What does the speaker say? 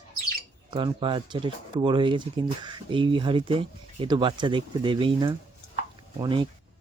কারণ বাচ্চাটা একটু বড় হয়ে গেছে, কিন্তু এই হাঁড়িতে এ তো বাচ্চা দেখতে দেবেই না অনেক।